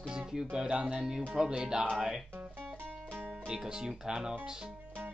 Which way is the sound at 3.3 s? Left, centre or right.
Right.